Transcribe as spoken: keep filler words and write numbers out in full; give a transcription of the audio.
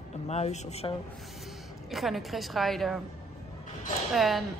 Een muis of zo. Ik ga nu Chris rijden. En